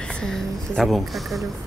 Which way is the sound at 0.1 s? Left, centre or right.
Centre.